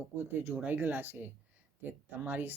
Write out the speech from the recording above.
લોકો તે જોડાઈ ગયેલા છે તે તમારી.